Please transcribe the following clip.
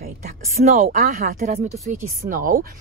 Tak, snow, aha, teraz mi tu svieti snow.